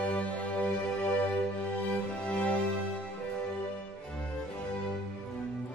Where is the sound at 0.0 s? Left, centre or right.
Left.